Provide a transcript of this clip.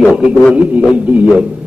Che glorifica il Dio.